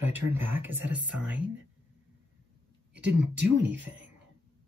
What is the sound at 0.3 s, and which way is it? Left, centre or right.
Music, centre.